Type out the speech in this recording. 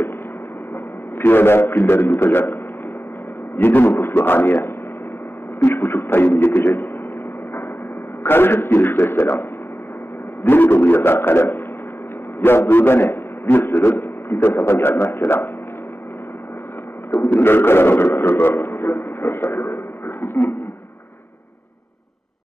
Pireler pilleri yutacak. 7 nüfuslu haneye 3,5 tayın yetecek. Karışık bir iş vesselam. Deli dolu yazar kalem. Yazdığı da ne? Bir sürü ipe sapa gelmez kelam. İşte bugünün Dök dök dök.